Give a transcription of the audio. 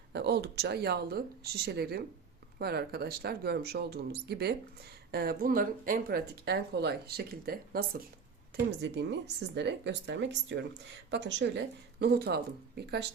Oldukça yağlı şişelerim var arkadaşlar. Görmüş olduğunuz gibi. Bunların en pratik, en kolay şekilde nasıl temizlediğimi sizlere göstermek istiyorum. Bakın şöyle nohut aldım. Birkaç